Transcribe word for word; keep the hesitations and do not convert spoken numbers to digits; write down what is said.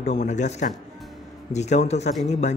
Menegaskan, jika untuk saat ini.